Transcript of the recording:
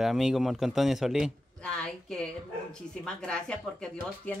Amigo Marco Antonio Solís. Ay, que muchísimas gracias porque Dios tiene.